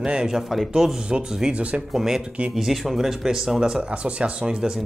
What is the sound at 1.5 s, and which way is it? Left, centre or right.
Speech, right.